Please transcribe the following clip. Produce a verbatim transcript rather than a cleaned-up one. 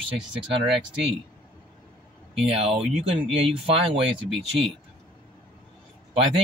sixty-six hundred X T. You know, you can, you know, you can find ways to be cheap. But I think